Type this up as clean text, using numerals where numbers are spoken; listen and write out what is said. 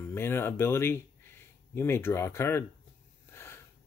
Mana ability, you may draw a card.